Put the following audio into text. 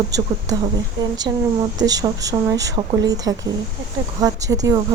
সহ্য করতে হবে। টেনশনের মধ্যে সব সময় সকলেই থাকে। একটা ঘর যদি ওভাবে।